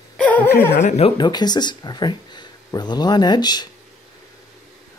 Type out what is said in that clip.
Okay, Nana. Nope, no kisses. All right. We're a little on edge.